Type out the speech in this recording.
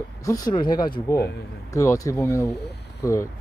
흡수를 해가지고 그 어떻게 보면 그.